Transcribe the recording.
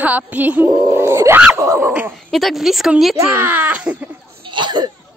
Happy. Nie tak blisko mnie tym.